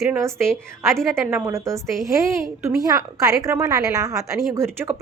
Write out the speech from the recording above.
असते. आधिरा त्यांना म्हणत असते, हे तुम्ही ह्या कार्यक्रमाला आलेला आहात आणि हे घरचे कपडे.